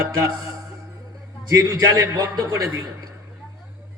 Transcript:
মুকাদ্দাস Jerusalem বন্ধ করে দিল।